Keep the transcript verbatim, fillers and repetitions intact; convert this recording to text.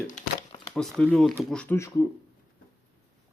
Постелю вот таку штучку.